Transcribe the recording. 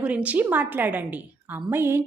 గురించి మాట్లాడండి. అమ్మ ఏం